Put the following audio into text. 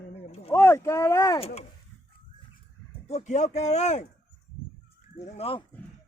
โอ้ยแกแรง ตัวเขียวแกแรง นี่น้องๆ